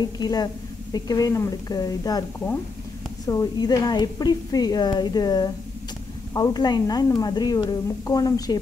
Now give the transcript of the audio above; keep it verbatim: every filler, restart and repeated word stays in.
கீழே வைக்கவே நம்மளுக்கு இதாக இருக்கும். ஸோ இதை நான் எப்படி ஃபி இது அவுட்லைன்னா இந்த மாதிரி ஒரு முக்கோணம் ஷேப்.